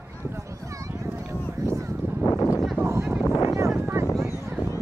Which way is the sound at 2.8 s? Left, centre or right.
Right.